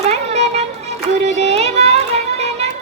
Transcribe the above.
వందనం గురుదేవా వందనం.